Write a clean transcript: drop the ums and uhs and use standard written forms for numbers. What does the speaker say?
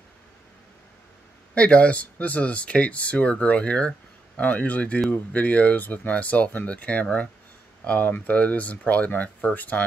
Hey guys, this is Kate Sewer Girl here. I don't usually do videos with myself in the camera, though this isn't probably my first time.